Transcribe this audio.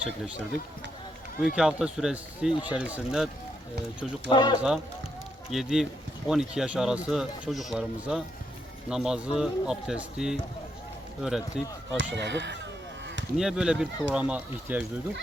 Gerçekleştirdik. Bu 2 hafta süresi içerisinde çocuklarımıza 7-12 yaş arası çocuklarımıza namazı, abdesti öğrettik, aşıladık. Niye böyle bir programa ihtiyaç duyduk?